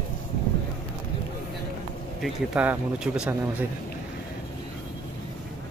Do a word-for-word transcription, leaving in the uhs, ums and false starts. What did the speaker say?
Jadi kita menuju ke sana Mas ya.